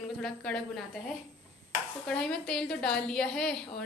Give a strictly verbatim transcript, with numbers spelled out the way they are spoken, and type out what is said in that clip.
को थोड़ा कड़क बनाता है। तो कढ़ाई में तेल तो डाल लिया है और।